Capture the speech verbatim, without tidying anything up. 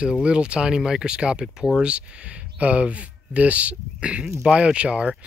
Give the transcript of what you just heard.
To the little tiny microscopic pores of this biochar.